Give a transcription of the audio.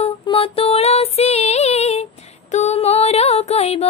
ମୋ ତୁଳସୀ, ତୁ ମୋର।